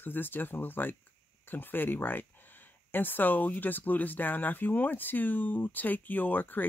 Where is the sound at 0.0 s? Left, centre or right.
Left.